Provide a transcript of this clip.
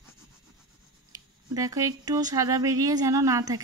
দেখো একটু সাদা বেরিয়ে যেন না থাকে।